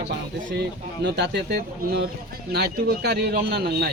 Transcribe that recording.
Bangladeshi no tate no naitugo kari romna nangnai.